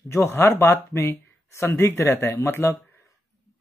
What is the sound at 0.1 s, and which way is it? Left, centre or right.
Speech, left.